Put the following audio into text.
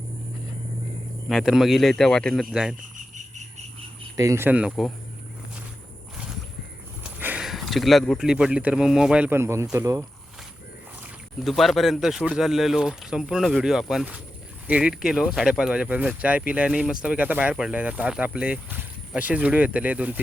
नाहीतर मग इले त्या वाटेनच जाईल, टेन्शन नको. चिखलात गुटली पडली तर मग मोबाईल पण भंगतलो. दुपारपर्यंत शूट झालेलो संपूर्ण व्हिडिओ आपण एडिट केलो. 5:30 वाजेपर्यंत चाय पिला आणि मस्तपैकी आता बाहेर पडला आहे. आता आता आपले असेच व्हिडिओ येतले दोन तीन.